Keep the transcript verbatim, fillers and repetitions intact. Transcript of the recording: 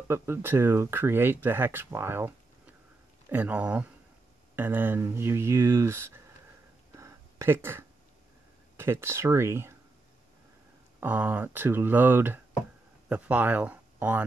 To create the hex file and all, and then you use PICkit three uh, to load the file on.